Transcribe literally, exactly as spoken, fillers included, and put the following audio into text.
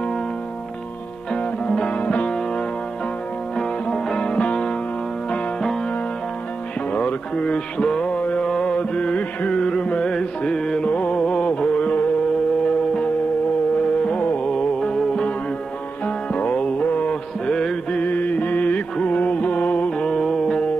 Şarkışlaya düşürmesin oy oy. Allah sevdiği kulunu.